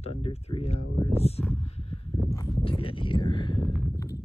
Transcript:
Under 3 hours to get here.